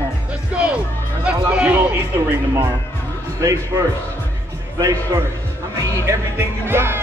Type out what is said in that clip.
Let's go. Let's go. You gonna eat the ring tomorrow. Face first. Face first. I'm gonna eat everything you got.